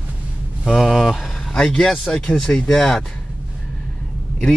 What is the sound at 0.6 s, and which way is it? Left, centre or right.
Speech, centre.